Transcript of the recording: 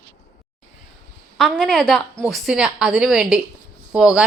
അങ്ങനെ അതാ മുഹ്സിന അതിനു വേണ്ടി പോകാൻ.